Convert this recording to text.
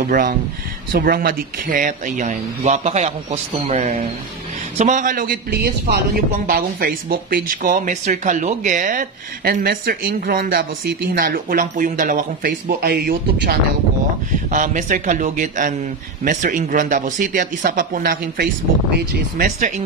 Sobrang, sobrang madikit. Ayan. Gwapa kaya akong customer. So mga kalugit, please follow nyo po ang bagong Facebook page ko, Mr. Kalugit and Mr. Ingrown Davao City. Hinalo ko lang po yung dalawa kong Facebook, ay YouTube channel ko, Mr. Kalugit and Mr. Ingrown Davao City. At isa pa po na aking Facebook page is Mr.